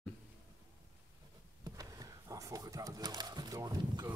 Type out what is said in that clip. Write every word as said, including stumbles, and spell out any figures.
Oh fuck it, that'll do. I'm done. Go.